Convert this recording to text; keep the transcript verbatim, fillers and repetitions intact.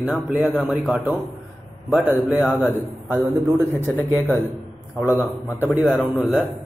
Play ஆகிற மாதிரி காட்டும், பட் அது ப்ளே ஆகாது. அது வந்து ப்ளூடூத் ஹெட்செட்டில் கேட்காது, அவ்வளோதான். மற்றபடி வேறு ஒன்றும் இல்லை.